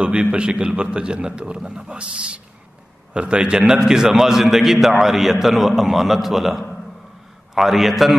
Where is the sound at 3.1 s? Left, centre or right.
Centre.